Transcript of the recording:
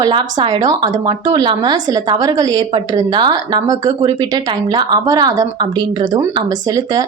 Collapse ஆகிடும். அது மட்டும் இல்லாமல் சில தவறுகள் ஏற்பட்டிருந்தால் நமக்கு குறிப்பிட்ட டைமில் அபராதம் அப்படின்றதும் நம்ம செலுத்த.